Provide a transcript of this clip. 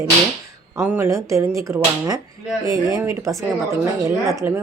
தெரியும், அவங்களும் தெரிஞ்சுக்கிருவாங்க. என் வீட்டு பசங்க பார்த்திங்கன்னா எல்லாத்துலேயுமே.